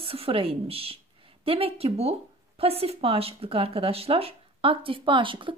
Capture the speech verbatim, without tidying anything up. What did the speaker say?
Sıfıra inmiş. Demek ki bu pasif bağışıklık arkadaşlar, aktif bağışıklık.